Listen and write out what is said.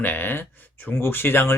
중국 시장을